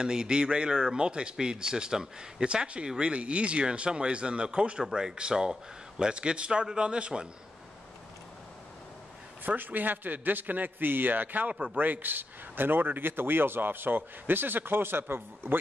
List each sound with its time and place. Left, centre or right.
0.0 s speech: centre
9.6 s a man's voice: right